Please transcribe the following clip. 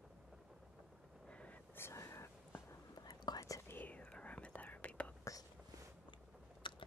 So, I have quite a few aromatherapy books.